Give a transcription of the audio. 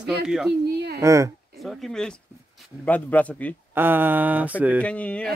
Aqui, ó. É. Só aqui mesmo. Debaixo do braço aqui. Ah, sei. Pequenininha.